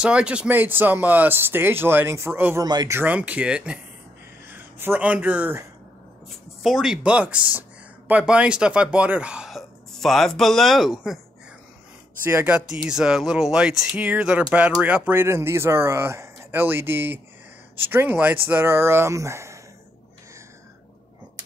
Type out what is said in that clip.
So I just made some stage lighting for over my drum kit for under 40 bucks by buying stuff I bought at Five Below. See, I got these little lights here that are battery operated, and these are LED string lights that are